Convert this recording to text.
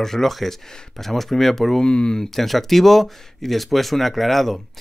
Los relojes. Pasamos primero por un tensoactivo y después un aclarado.